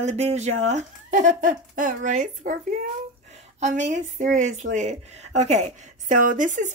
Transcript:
Bills, y'all. Right, Scorpio? I mean, seriously. Okay, so this is